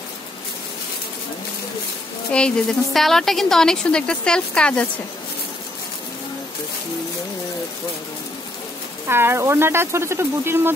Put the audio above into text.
এই যে দেখুন স্যালোয়ারটা কিন্তু অনেক সুন্দর, একটা সেলফ কাজ আছে। আর ওড়নাটা ছোট ছোট বুটির মধ্যে।